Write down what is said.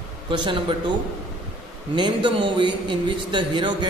Question number 2. Name the movie in which the hero